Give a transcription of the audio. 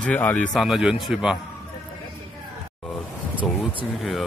去阿里山的园区吧。走路进去的。